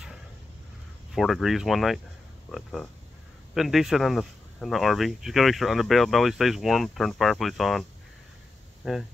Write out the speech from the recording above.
4 degrees one night, but been decent in the RV. Just gotta make sure underbelly stays warm. Turn the fireplace on. Yeah,